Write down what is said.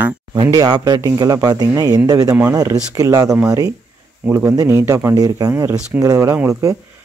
வண்டி ஆப்ரேட்டிங்கெல்லாம் பார்த்தீங்கன்னா எந்த விதமான ரிஸ்க் இல்லாத மாதிரி உங்களுக்கு வந்து நீட்டாக பண்ணியிருக்காங்க. ரிஸ்க்குங்கிறத விட உங்களுக்கு.